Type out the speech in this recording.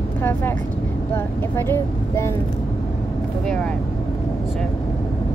Perfect, but if I do, then it'll be alright. So.